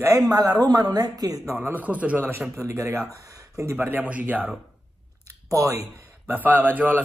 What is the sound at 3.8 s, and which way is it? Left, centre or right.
Speech, right.